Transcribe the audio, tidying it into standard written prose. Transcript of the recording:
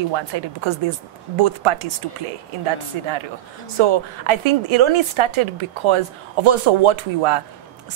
One-sided because there's both parties to play in that scenario. So I think it only started because of also what we were.